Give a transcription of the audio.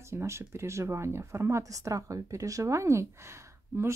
наши переживания. Форматы страхов и переживаний можно